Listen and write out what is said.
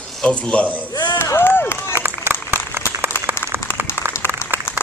of Love.